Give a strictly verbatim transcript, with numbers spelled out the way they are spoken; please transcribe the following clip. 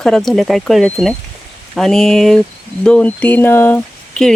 खराब झाले काय कळलेच नाही. आणि दोन तीन केळी.